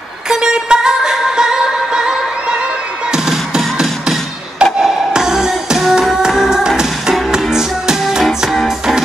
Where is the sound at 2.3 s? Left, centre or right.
Right.